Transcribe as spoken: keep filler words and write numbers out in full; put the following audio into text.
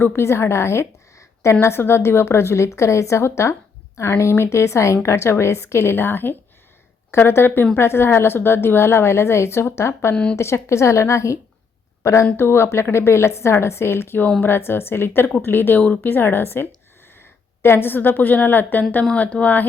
रूपी झाडं आहेत त्यांनासुद्धा दिवा प्रज्वलित करायचा होता आणि मी ते सायंकाळच्या वेळेस केलेलं आहे. खरं तर पिंपळाच्या झाडालासुद्धा दिवा लावायला जायचं होता, पण ते शक्य झालं नाही. परंतु आपल्याकडे बेलाचं झाड असेल किंवा उंबराचं असेल, इतर कुठलीही देवरूपी झाडं असेल, त्यांचंसुद्धा पूजनाला अत्यंत महत्त्व आहे.